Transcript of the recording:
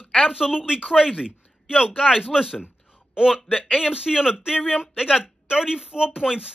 Absolutely crazy. Yo, guys, listen. On the AMC on Ethereum, they got 34.7.